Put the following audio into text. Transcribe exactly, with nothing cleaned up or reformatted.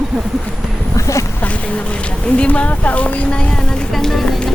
Something na kuya. Hindi makakauwi na yan. Halika na.